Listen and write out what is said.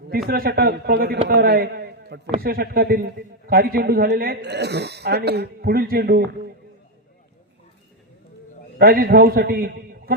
तिसरं षटक प्रगतीपथावर आहे. तिसऱ्या षटकातील काही चेंडू झालेले आहेत आणि पुढील चेंडू राजेश भाऊसाठी.